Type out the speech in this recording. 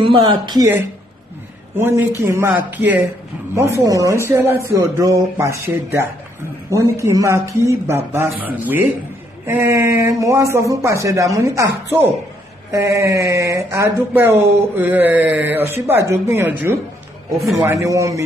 Máa kí ẹ, wọ́n ní kí n máa kí ẹ. Wọ́n fohùn ránṣẹ́ láti ọ̀dọ̀ Pàṣẹdà, wọ́n ní kí n máa kí Bàbá Sùwé. Mo wá sọ fún Pàṣẹdà, mo ní àtò àdúpẹ́ o, Ọ̀ṣínbàjò gbìyànjú, ó fún wa ní 1.